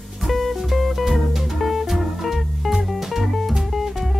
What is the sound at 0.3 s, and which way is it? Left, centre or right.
Music, centre.